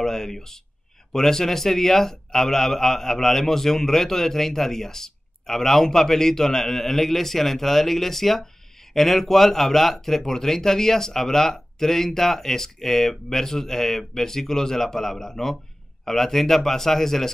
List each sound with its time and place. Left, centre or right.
0.0 s a man's voice: centre